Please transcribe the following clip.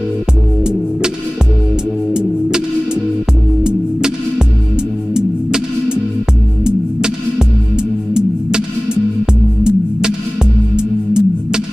(no speech)